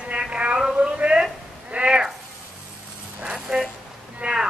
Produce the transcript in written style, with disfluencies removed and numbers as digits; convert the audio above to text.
Neck out a little bit. There. That's it. Now.